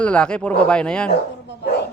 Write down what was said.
Lalaki, puro babae na yan. Puro babae.